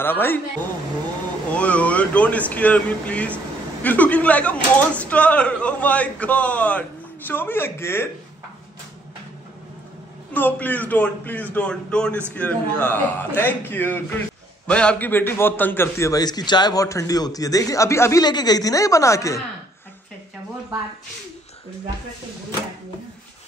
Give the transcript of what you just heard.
भाई। ओहो, ओए ओए, don't scare me please. You looking like a monster. Oh my God, show me again. No please don't, please don't, don't scare me. Thank you, good. भाई आपकी बेटी बहुत तंग करती है भाई, इसकी चाय बहुत ठंडी होती है। देखिए अभी अभी लेके गई थी ना ये बना के। हाँ, अच्छा, वो बात रख रख के भूल जाती है ना।